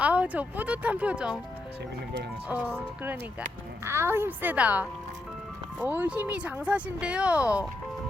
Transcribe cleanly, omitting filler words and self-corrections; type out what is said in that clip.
아우, 저 뿌듯한 표정. 재밌는 걸 하나 찾았어. 그러니까. 아우, 힘세다. 오, 힘이 장사신데요.